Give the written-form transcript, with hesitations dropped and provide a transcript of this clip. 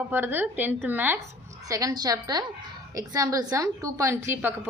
போகிறது 10th maths second chapter example sum 2.3 பார்க்க.